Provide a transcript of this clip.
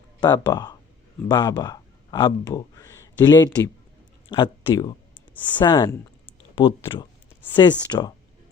পাপা, বাবা, আব্বু। রিলেটিভ, আত্মীয়। সান, পুত্র। সিস্টার।